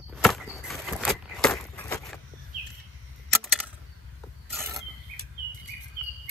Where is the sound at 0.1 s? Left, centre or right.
Centre.